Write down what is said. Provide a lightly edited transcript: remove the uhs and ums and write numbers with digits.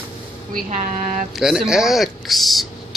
We have an X.